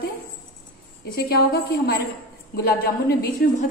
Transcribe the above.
इसे क्या होगा कि हमारे गुलाब जामुन में बीच में बहुत